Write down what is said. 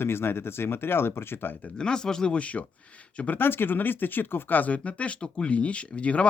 Самі знайдете цей матеріал і прочитаєте. Для нас важливо що? Що британські журналісти чітко вказують на те, що Кулініч відігравав.